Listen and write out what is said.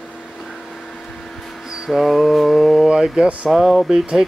So I guess I'll be taking